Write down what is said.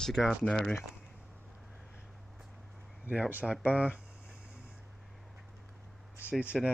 The garden area, the outside bar, seating.